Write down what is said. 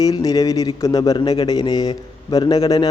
നിലവിലിരിക്കുന്ന ഭരണഘടനയെ ഭരണഘടനാ.